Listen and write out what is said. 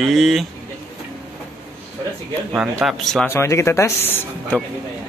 Mantap, langsung aja kita tes untuk.